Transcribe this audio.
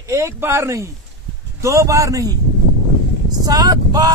एक बार नहीं, दो बार नहीं, 7 बार।